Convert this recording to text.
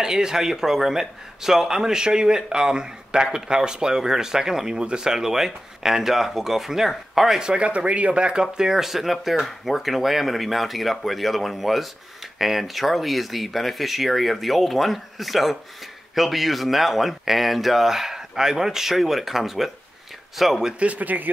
That is how you program it. So I'm going to show you it back with the power supply over here in a second. Let me move this out of the way, and we'll go from there. All right, so I got the radio back up there, sitting up there, working away. I'm going to be mounting it up where the other one was. And Charlie is the beneficiary of the old one, so he'll be using that one. And I wanted to show you what it comes with. So with this particular